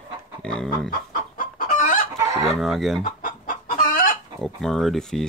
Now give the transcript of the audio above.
Yeah, man. See dem again. Up and ready fi